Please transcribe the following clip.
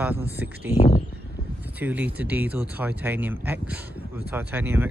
2016, it's a 2 litre diesel Titanium X with a Titanium.